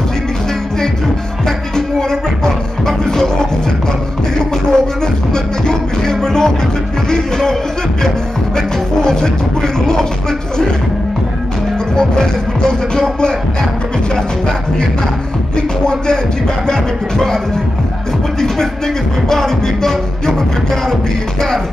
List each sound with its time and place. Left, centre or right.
1.8 s music: left
4.4 s music: left
8.5 s music: left
11.9 s music: left
15.5 s music: left
19.2 s music: centre